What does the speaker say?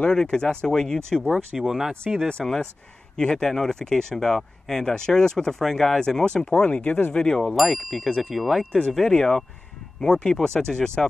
Alerted, because that's the way YouTube works. You will not see this unless you hit that notification bell. And share this with a friend, guys. And most importantly, give this video a like, because if you like this video, more people such as yourself